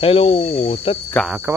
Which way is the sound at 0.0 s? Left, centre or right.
Left.